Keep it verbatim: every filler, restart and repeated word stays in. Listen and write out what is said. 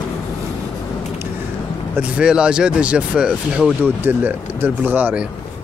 هاد ال village هذا جا في الحدود ديال ديال بلغاريا.